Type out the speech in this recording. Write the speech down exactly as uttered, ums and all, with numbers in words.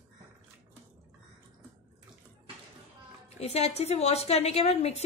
इसे अच्छे से वॉश करने के बाद मिक्सी।